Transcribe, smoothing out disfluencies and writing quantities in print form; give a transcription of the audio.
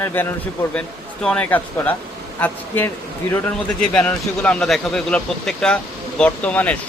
বেনারসি পরবেন, স্টোনের কাজ করা। আজকের ভিডিওটার মধ্যে যে বেনারসিগুলো আমরা দেখাবো এগুলো প্রত্যেকটা বর্তমানে।